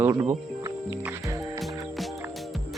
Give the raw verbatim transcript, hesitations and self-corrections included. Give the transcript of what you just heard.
উঠবো।